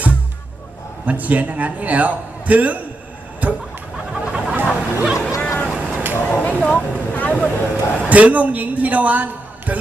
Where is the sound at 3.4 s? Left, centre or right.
Right.